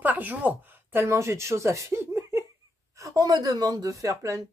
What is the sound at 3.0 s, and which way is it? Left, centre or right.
Speech, right.